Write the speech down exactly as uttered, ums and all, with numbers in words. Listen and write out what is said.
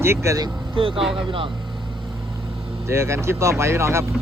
จิกกันคือเก่าครับพี่น้อง เจอกันคลิปต่อไปพี่น้องครับ